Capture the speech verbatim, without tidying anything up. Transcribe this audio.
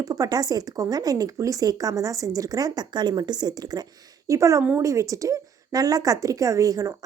விருப்பப்பட்டால் சேர்த்துக்கோங்க. நான் இன்றைக்கி புளி சேர்க்காம தான் செஞ்சுருக்கிறேன். தக்காளி மட்டும் சேர்த்துருக்குறேன். இப்போ நான் மூடி வச்சுட்டு நல்லா கத்திரிக்காய் வேகணும்.